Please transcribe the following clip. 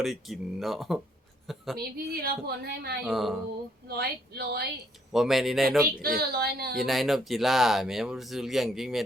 ได้กินเนาะ มีพี่ธีรพลให้มาอยู่100 บ่แม่นอีนายนบ สติ๊กเกอร์100 อีนายนบจิล่าแหมบ่ซื้อเลี้ยงจิงเม็ด